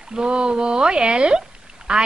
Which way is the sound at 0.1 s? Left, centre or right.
Right.